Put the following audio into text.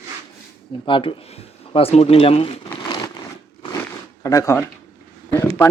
পাট 5 মুঠ নিলাম কাটা খড়।